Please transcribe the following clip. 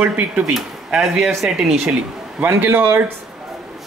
Peak to peak as we have set initially. 1 kilohertz.